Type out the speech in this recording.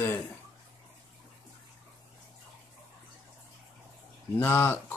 Not.